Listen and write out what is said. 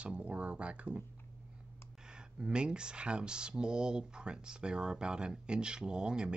Or a raccoon. Minks have small prints. They are about an inch long and